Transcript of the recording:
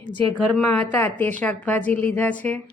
જે ઘરમાં હતા તે શાકભાજી લીધા છે.